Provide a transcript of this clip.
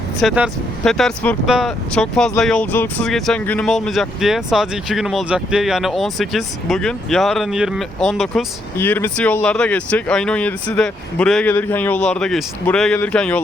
Petersburg'da çok fazla yolculuksuz geçen günüm olmayacak diye, sadece 2 günüm olacak diye, yani 18 bugün, yarın 20, 19, 20'si yollarda geçecek. Ayın 17'si de buraya gelirken yollarda geçti. Buraya gelirken yol.